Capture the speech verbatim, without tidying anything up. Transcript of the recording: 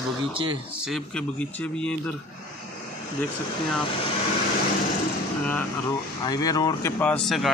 बगीचे, सेब के बगीचे भी हैं इधर, देख सकते हैं आप। रो, हाईवे रोड के पास से गाड़ी।